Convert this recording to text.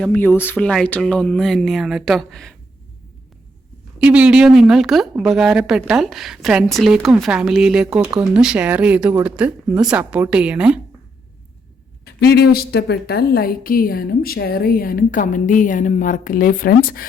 Useful ആയിട്ടുള്ള ഒന്ന് തന്നെയാണ് കേട്ടോ. ഈ വീഡിയോ നിങ്ങൾക്ക് ഉപകാരപ്പെട്ടാൽ ഫ്രണ്ട്സിലേക്കും ഫാമിലിയിലേക്കും ഒക്കെ ഒന്ന് ഷെയർ ചെയ്ത് കൊടുത്ത് ഒന്ന് സപ്പോർട്ട് ചെയ്യണേ. വീഡിയോ ഇഷ്ടപ്പെട്ടാൽ ലൈക്ക് ചെയ്യാനും ഷെയർ ചെയ്യാനും കമൻറ്റ് ചെയ്യാനും മറക്കല്ലേ ഫ്രണ്ട്സ്.